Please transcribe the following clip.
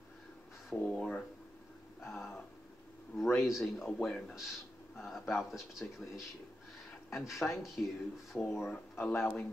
For raising awareness about this particular issue. And thank you for allowing